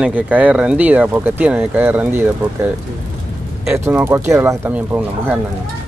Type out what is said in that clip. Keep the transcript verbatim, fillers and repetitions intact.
Tiene que caer rendida, porque tiene que caer rendida, porque esto no cualquiera lo hace también por una mujer, Nani.